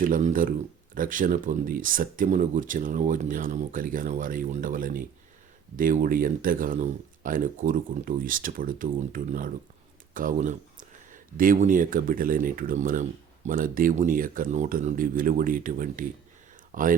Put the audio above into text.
మనుషులందరూ రక్షణ పొంది సత్యమును గూర్చిన అనుభవజ్ఞానము కలిగిన వారై ఉండవలని దేవుడు ఎంతగానో ఆయన కోరుకుంటూ ఇష్టపడుతూ ఉంటున్నాడు. కావున దేవుని యొక్క బిడ్డలైనటువంటి మనం మన దేవుని యొక్క నోట నుండి వెలువడేటువంటి ఆయన.